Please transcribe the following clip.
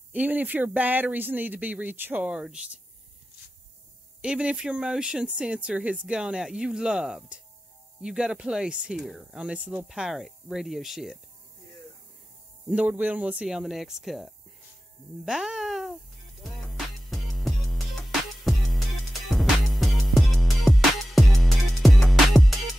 Even if your batteries need to be recharged, even if your motion sensor has gone out, you loved. You got a place here on this little pirate radio ship. Yeah. Lord willing, we'll see you on the next cup. Bye. Bye.